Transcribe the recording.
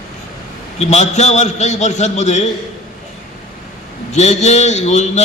की मागच्या काही वर्षांमध्ये जे जे योजना.